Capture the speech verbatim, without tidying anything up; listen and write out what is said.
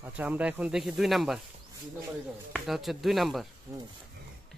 আচ্ছা, আমরা এখন দেখি দুই নাম্বার। এটা হচ্ছে দুই নাম্বার।